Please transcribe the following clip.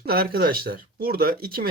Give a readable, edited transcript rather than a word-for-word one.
Şimdi arkadaşlar, burada iki